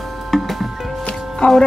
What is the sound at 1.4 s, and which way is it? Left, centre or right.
Speech, left.